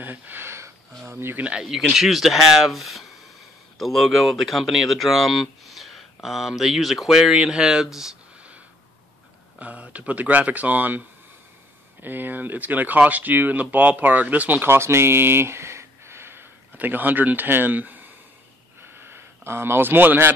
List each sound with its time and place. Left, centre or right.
0.0 s a sound: right
1.1 s speech: right
1.5 s speech: centre
9.6 s speech: right
16.7 s speech: right
18.8 s a sound: right